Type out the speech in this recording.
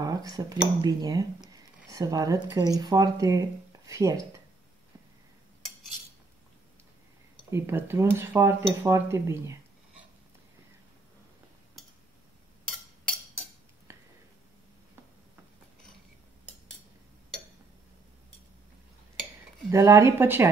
Să prind bine, să vă arăt că e foarte fiert. E pătruns foarte, foarte bine. De la ripă ce?